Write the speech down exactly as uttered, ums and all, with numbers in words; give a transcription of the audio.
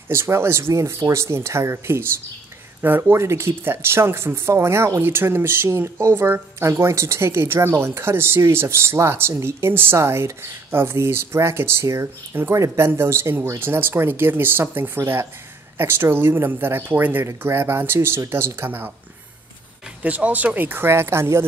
as well as reinforce the entire piece. Now, in order to keep that chunk from falling out when you turn the machine over, I'm going to take a Dremel and cut a series of slots in the inside of these brackets here, and I'm going to bend those inwards, and that's going to give me something for that extra aluminum that I pour in there to grab onto so it doesn't come out. There's also a crack on the other